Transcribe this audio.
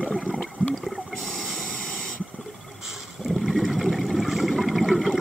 (no speech)